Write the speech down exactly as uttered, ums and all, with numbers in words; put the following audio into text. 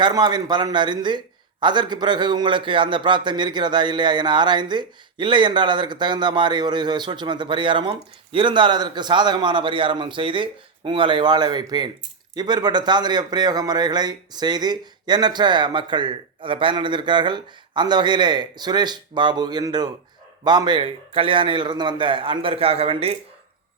கர்மாவின் பலன் அறிந்து அதற்கு பிறகு உங்களுக்கு அந்த பிராப்தம் இருக்கிறதா இல்லையா என ஆராய்ந்து, இல்லை என்றால் அதற்கு தகுந்த மாதிரி ஒரு சூட்சும பரிகாரமும், இருந்தால் அதற்கு சாதகமான பரிகாரமும் செய்து உங்களை வாழ வைப்பேன். இப்பேற்பட்ட தாந்திரிக பிரயோக முறைகளை செய்து எண்ணற்ற மக்கள் அதை பயனடைந்திருக்கிறார்கள். அந்த வகையிலே சுரேஷ் பாபு என்று பாம்பே கல்யாணியிலிருந்து வந்த அன்பருக்காக வேண்டி.